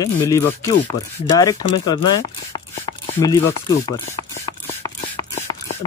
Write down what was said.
Mealybug के ऊपर direct हमें करना है, मिलीबग्स के ऊपर।